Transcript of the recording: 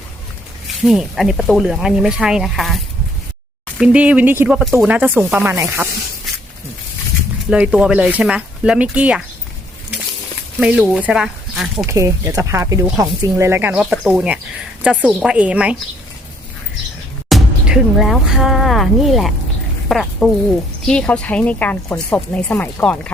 นี่ อันนี้ประตูเหลืองอันนี้ไม่ใช่นะคะ วินดี้วินดี้คิดว่าประตูน่าจะสูงประมาณไหนครับ เลยตัวไปเลยใช่ไหมแล้วมิกกี้อ่ะ ไม่รู้ใช่ปะอ่ะโอเค เดี๋ยวจะพาไปดูของจริงเลยแล้วกันว่าประตูเนี่ย จะสูงกว่าเอไหม ถึงแล้วค่ะ นี่แหละ ประตูที่เขาใช้ในการขนศพในสมัยก่อนค่ะ